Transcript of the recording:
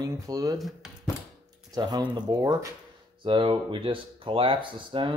Fluid to hone the bore. So we just collapse the stone.